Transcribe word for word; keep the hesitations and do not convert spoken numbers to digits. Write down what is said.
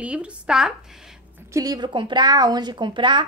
Livros, tá? Que livro comprar, onde comprar.